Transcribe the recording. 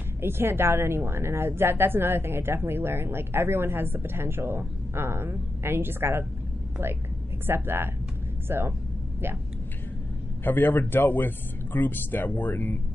You can't doubt anyone, and that's another thing I definitely learned. Like, everyone has the potential, and you just gotta, like, accept that. So, yeah. Have you ever dealt with groups that weren't